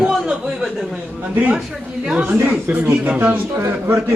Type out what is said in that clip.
Законно виведені. Андрій, Андрій, скільки там квартир?